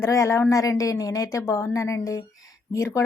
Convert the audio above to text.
అందరూ ఎలా ఉన్నారండి? నేనైతే బాగున్నానండి. మీరు కూడా.